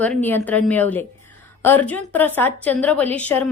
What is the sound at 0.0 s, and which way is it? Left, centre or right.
A woman's voice, centre.